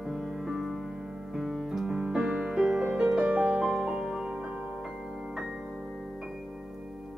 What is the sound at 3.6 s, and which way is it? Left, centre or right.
Music, centre.